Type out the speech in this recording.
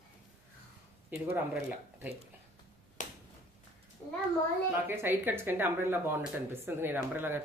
ఇది కూడా umbrella type. నాకే సైడ్ కట్స్ కంటే అంబ్రెల్లా బాగున్నట్టు అనిపిస్తుంది. నేను అంబ్రెల్లాగా.